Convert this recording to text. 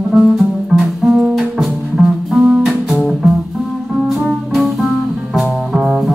(no speech)